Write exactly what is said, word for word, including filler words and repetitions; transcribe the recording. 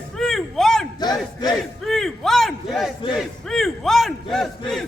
We want justice. We want justice. We want justice.